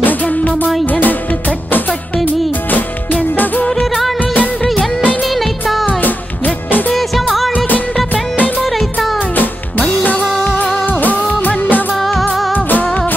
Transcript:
ஜன்மமாய் எனக்கு கட்டுப்பட்டு நீ எந்த ஊரு ராணி என்று என்னை நினைத்தாய். எட்டு தேசம் ஆளுகின்ற பெண்ணை முறைத்தாய். மன்னவா ஓ மன்னவா வா.